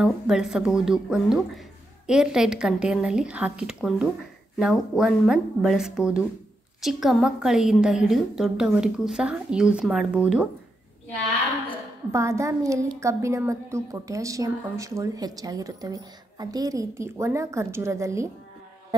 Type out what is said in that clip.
ನಾವು ಬಳಸಬಹುದು. ಒಂದು ಏರ್ ಟೈಟ್ ಕಂಟೈನರ್ನಲ್ಲಿ ಹಾಕಿಟ್ಕೊಂಡು ನಾವು 1 ಮಂತ್ ಬಳಸ್ಬೋದು. ಚಿಕ್ಕ ಮಕ್ಕಳಿಂದ ಹಿಡಿದು ದೊಡ್ಡವರಿಗೂ ಸಹ ಯೂಸ್ ಮಾಡ್ಬೋದು. ಬಾದಾಮಿಯಲ್ಲಿ ಕಬ್ಬಿಣ ಮತ್ತು ಪೊಟ್ಯಾಷಿಯಂ ಅಂಶಗಳು ಹೆಚ್ಚಾಗಿರುತ್ತವೆ. ಅದೇ ರೀತಿ ಒಣ ಖರ್ಜೂರದಲ್ಲಿ.